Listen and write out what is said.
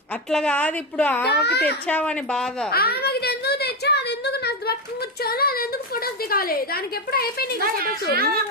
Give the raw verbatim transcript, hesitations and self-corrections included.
అట్లా కాదు, ఇప్పుడు ఆమెకి తెచ్చావని బాధ. ఆమెకి ఎందుకు తెచ్చా? అది ఎందుకు నా పక్కన కూర్చోవాలి? అది ఎందుకు ఫొటోస్ దిగాలి? దానికి ఎప్పుడు అయిపోయినాయి ఫొటోస్.